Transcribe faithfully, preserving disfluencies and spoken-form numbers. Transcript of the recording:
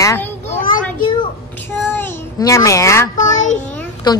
Nha mẹ. Con.